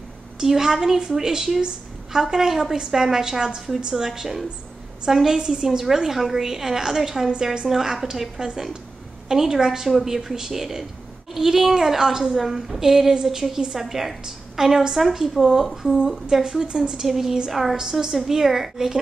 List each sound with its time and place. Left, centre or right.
0.4 s a woman's voice: centre